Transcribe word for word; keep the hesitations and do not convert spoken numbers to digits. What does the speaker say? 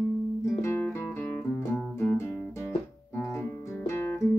(no speech)